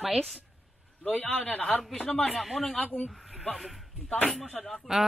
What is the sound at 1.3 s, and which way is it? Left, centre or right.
Speech, left.